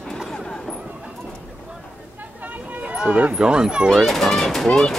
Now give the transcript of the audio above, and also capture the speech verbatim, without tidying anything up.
So they're going for it on fourth.